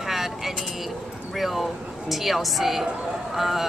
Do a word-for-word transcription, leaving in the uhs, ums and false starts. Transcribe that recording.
Had any real T L C. Uh,